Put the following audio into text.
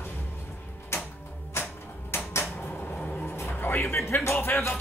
All you big pinball fans out